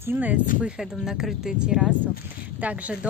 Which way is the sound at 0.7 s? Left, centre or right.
Centre.